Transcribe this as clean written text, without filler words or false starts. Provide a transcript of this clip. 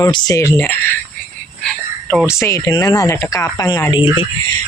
Road സൈഡിന് നല്ല കേട്ടോ, കാപ്പങ്ങാടിയിൽ.